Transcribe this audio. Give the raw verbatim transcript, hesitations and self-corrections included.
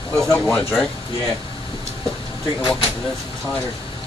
You want a drink? Yeah. I'm drinking the water for this. I'm tired.